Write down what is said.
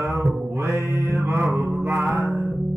Wave of life.